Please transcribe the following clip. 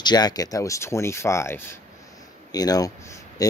Jacket, that was 25. You know,